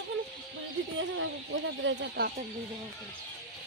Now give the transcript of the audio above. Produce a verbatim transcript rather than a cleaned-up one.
দিতে এসে প্রসাদ রয়েছে, তাড়াতাড়ি দিয়ে দেবো।